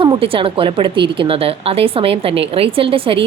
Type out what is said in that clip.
മുട്ടിച്ചാണ് കൊലപ്പെടുത്തിയിരിക്കുന്നത്. അതേസമയം തന്നെ റേച്ചലിന്റെ ശരീരം.